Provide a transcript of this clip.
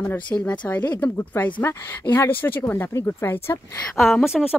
सामानहरू सेलमा छ अहिले, एकदम गुड प्राइसमा, यहाँले सोचेको भन्दा पनि गुड प्राइस छ। मसँग।